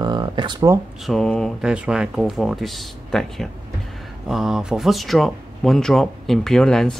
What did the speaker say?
Explore, so that's why I go for this deck here. For first drop, one drop Imperial Lance.